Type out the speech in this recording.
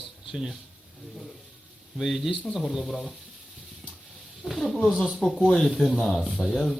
Чи ні? Ви її дійсно за горло брали? Ну, треба було заспокоїти нас, а я.